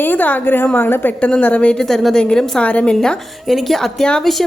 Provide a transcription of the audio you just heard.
ഏത് ആഗ്രഹമാണ് പെട്ടെന്ന് നിറവേറ്റി തരുന്നതെങ്കിലും സാരമില്ല, എനിക്ക് അത്യാവശ്യം.